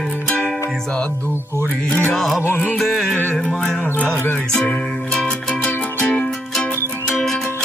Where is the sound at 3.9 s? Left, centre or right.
Left.